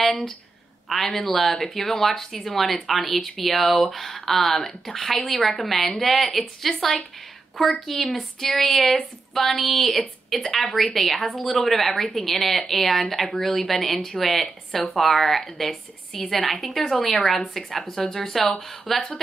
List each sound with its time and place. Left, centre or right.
0.8 s speech: centre
2.9 s a woman's voice: centre
7.8 s a woman's voice: centre
17.9 s speech: centre
18.3 s a woman's voice: centre